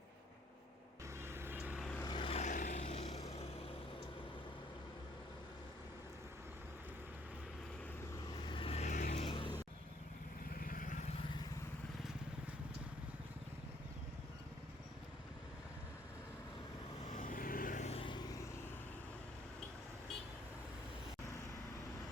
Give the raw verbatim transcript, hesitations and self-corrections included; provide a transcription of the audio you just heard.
(no speech)